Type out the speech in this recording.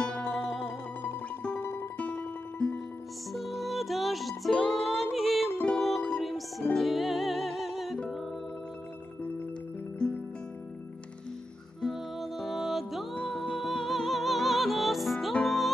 За дождями мокрым снегом холода настали.